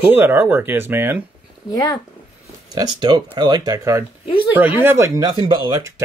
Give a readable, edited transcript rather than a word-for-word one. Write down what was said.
Cool that artwork is, man. Yeah. That's dope. I like that card. Usually, bro, you have like nothing but electric.